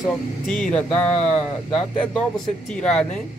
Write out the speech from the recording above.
Só tira, dá até dó você tirar, né?